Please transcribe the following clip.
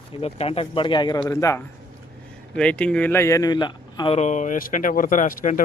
ಇವತ್ತು ಕಾಂಟ್ರಾಕ್ಟ್ ಬಾಡಿಗೆ ಆಗಿರೋದ್ರಿಂದ ವೆಯ್ಟಿಂಗು ಇಲ್ಲ, ಏನೂ ಇಲ್ಲ. ಅವರು ಎಷ್ಟು ಗಂಟೆಗೆ ಬರ್ತಾರೆ ಅಷ್ಟು ಗಂಟೆ.